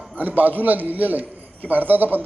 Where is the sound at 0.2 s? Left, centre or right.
Right.